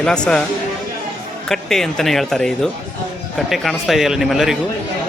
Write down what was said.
ಕೈಲಾಸ ಕಟ್ಟೆ ಅಂತಲೇ ಹೇಳ್ತಾರೆ. ಇದು ಕಟ್ಟೆ ಕಾಣಿಸ್ತಾ ಇದೆಯಲ್ಲ ನಿಮ್ಮೆಲ್ಲರಿಗೂ.